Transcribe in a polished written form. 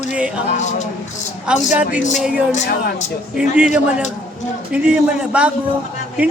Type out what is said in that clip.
Ang dating mayor na hindi naman nabago.